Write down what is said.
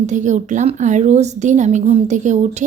থেকে উঠলাম। আর রোজ দিন আমি ঘুম থেকে উঠে